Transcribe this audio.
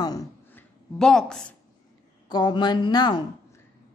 Box, common noun.